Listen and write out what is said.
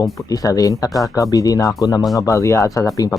21 rin, nakakabili na ako ng mga barya at salaping.